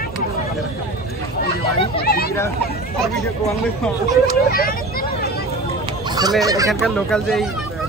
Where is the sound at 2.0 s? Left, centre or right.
Left.